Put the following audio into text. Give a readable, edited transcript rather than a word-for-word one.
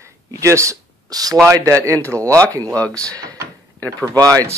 You just slide that into the locking lugs and it provides